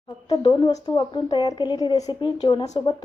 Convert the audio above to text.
फक्त दोन वस्तू वापरून तयार केलेली रेसिपी जेवणासोबत.